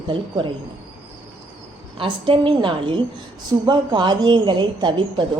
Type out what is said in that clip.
குறையும். அஷ்டமி நாளில் சுப காரியங்களை தவிர்ப்பதும்.